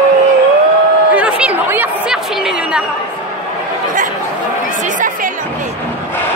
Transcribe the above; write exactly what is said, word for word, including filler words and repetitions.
Je filme, regarde, c'est de filmer Léonard. C'est ça fait.